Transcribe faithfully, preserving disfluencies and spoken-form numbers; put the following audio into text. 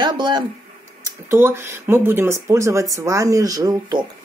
Дряблая, то мы будем использовать с вами желток.